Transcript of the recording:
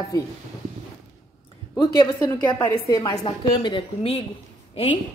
Por que você não quer aparecer mais na câmera comigo, hein?